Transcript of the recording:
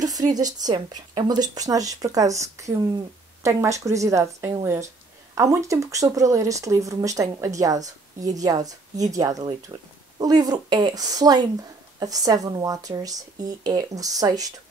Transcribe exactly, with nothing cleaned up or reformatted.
Preferidas de sempre. É uma das personagens, por acaso, que tenho mais curiosidade em ler. Há muito tempo que estou para ler este livro, mas tenho adiado e adiado e adiado a leitura. O livro é Flame of Sevenwaters e é o sexto.